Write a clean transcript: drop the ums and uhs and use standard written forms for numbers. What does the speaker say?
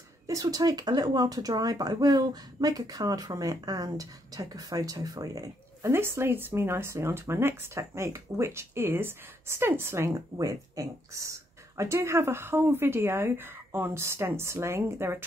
This will take a little while to dry, but I will make a card from it and take a photo for you. And this leads me nicely onto my next technique, which is stencilling with inks. I do have a whole video on stenciling. There are